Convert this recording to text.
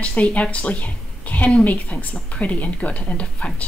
They actually can make things look pretty and good and functional.